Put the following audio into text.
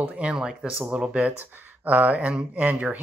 In like this a little bit, and your